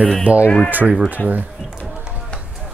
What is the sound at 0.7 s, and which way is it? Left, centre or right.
Speech, right.